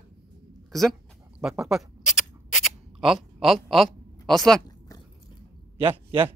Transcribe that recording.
Kızım. Bak bak bak. Al al al. Aslan. Gel gel.